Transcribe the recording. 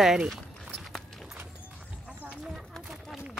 Dari.